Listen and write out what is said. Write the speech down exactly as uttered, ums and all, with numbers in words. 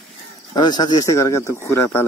अब साँच्चै यस्तै गरेर त्यो कुखुरा पाल।